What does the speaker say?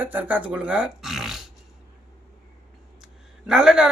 தற்காத்துக் கொள்ளுங்கள். நல்ல நேரம்.